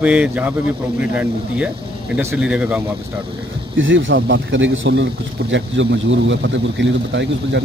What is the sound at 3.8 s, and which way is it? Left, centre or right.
Speech, right.